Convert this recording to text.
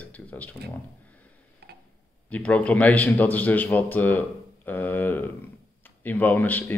2021. Die proclamation, dat is dus wat inwoners.